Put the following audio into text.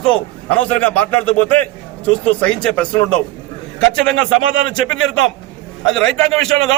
అనవసరంగా మాట్లాడుతూ పోతే చూస్తూ సహించే ప్రశ్నలు ఉండవు. ఖచ్చితంగా సమాధానం చెప్పి తీరుతాం. అది రైతాంగ విషయంలో.